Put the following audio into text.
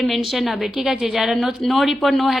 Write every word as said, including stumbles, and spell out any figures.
Mention হবে, ঠিক আছে? যারা no report no.